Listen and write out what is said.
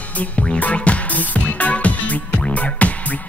(no speech)